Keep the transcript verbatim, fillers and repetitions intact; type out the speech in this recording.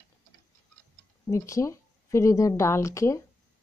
देखिए फिर इधर डाल के।